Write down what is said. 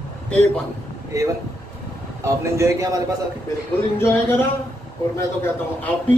A1। A1। आपने एंजॉय किया हमारे पास आके? बिल्कुल एंजॉय करा, और मैं तो कहता हूँ आप भी।